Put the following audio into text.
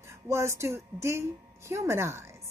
was to dehumanize.